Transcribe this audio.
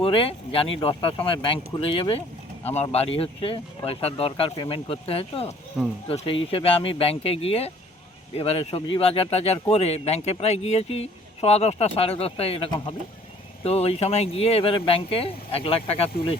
করে জানি 10টার সময় ব্যাংক খুলে যাবে। আমার বাড়ি হচ্ছে, পয়সার দরকার, পেমেন্ট করতে হয় তো। তো সেই হিসেবে আমি ব্যাংকে গিয়ে এবারে সবজি বাজার টাজার করে ব্যাংকে প্রায় গিয়েছি 10:15, 10:30 এরকম হবে। তো ওই সময় গিয়ে এবারে ব্যাংকে 1 লাখ টাকা তুলেছি।